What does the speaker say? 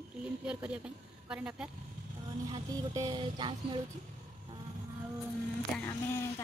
Prelim clear କରିବା ପାଇଁ current affair ନିହାତି ଗୋଟେ ଚାନ୍ସ ମିଳୁଛି। ଆଉ ଆମେ।